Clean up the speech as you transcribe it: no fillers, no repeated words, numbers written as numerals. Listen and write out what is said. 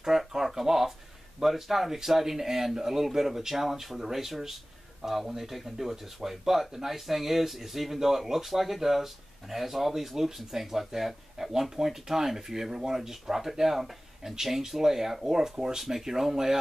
car come off, but it's kind of exciting and a little bit of a challenge for the racers when they take and do it this way. But the nice thing is even though it looks like it does and has all these loops and things like that, at one point in time, if you ever want to just drop it down and change the layout, or of course make your own layout.